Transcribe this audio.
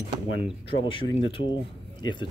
When troubleshooting the tool, if the